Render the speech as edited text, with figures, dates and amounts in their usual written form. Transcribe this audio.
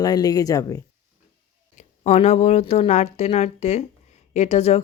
লেগে যাবে। অনবরত নাড়তে নাড়তে এটা যখন